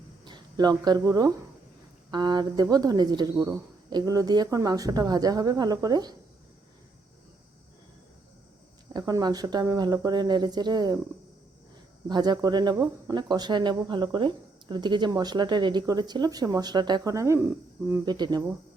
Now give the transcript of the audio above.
লঙ্কার গুঁড়ো আর দেবো ধনে জিরের গুঁড়ো। এগুলো দিয়ে এখন মাংসটা ভাজা হবে ভালো করে। এখন মাংসটা আমি ভালো করে নেড়ে চেড়ে ভাজা করে নেব, মানে কষায় নেব ভালো করে। ওদিকে যে মশলাটা রেডি করেছিলাম সেই মশলাটা এখন আমি বেটে নেব।